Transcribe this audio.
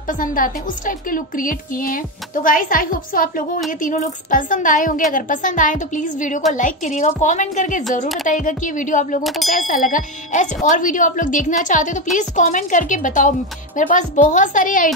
पसंद आते हैं, उस टाइप के लुक क्रिएट किए हैं। तो guys I hope so आप लोगों को ये तीनों लुक्स पसंद आए होंगे। अगर पसंद आए तो प्लीज वीडियो को लाइक करिएगा, कमेंट करके जरूर बताइएगा कि ये वीडियो आप लोगों को कैसा लगा। ऐसे और वीडियो आप लोग देखना चाहते हो तो प्लीज कमेंट करके बताओ, मेरे पास बहुत सारे।